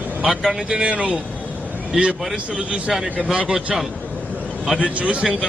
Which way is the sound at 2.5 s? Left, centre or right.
Right.